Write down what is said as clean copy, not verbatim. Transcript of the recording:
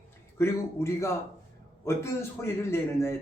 그리고 우리가 어떤 소리를 내느냐에.